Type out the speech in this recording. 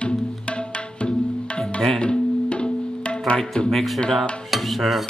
And then try to mix it up, serve.